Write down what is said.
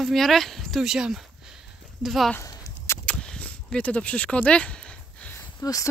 W miarę tu wziąłem dwie te do przeszkody.